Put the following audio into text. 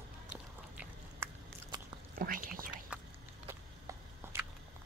Ой-ой-ой.